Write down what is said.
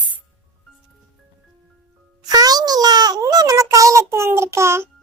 Hi நிலா, என்ன நம்ம கையில எடுத்துன்னு வந்திருக்க?